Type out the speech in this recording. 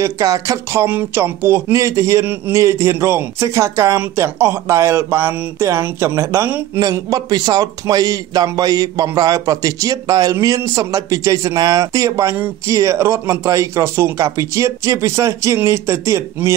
ការខិតខំចំពោះនាយទាហាននាយទាហានរងសិក្ខាកាមទាំងអស់ដែលបានទាំងចំណេះដឹងនិងបទពិសោធន៍ថ្មីដើម្បីបម្រើប្រទេសជាតិដែលមានសម្ដេចពិជ័យសេនាទៀបាញ់ជារដ្ឋមន្ត្រីក្រសួងការពារជាតិជាពិសេសជាងនេះទៅទៀត។ មាន